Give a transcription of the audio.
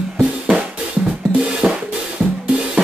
(no speech)